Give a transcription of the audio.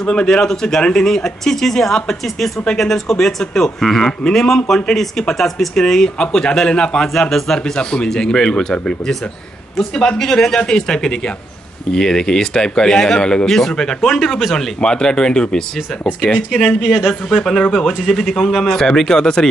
रुपए में दे रहा हूँ तो उसकी गारंटी नहीं, अच्छी चीज है, आप 25-30 रुपए के अंदर इसको बेच सकते हो। मिनिमम क्वांटिटी इसकी 50 पीस की रहेगी, आपको ज्यादा लेना 5000 10,000 पीस आपको मिल जाएंगे। बिल्कुल सर, बिल्कुल। जी सर। उसके बाद की जो रेंज आती है इस टाइप के देखिए आप, ये देखिए इस टाइप का रेंज आने वाला है दोस्तों, 20 रुपए का, 20 रुपीज ओनली, मात्र 20 रुपीज। जी सर। इसके बीच की रेंज भी है 10 रुपए 15 रुपए, वो चीजें भी दिखाऊंगा मैं। फैब्रिक क्या होता है सर?